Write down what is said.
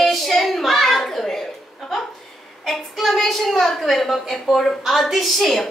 Mark വരും. അപ്പം exclamation mark വരുമ്പം എപ്പോഴും അതിശയം.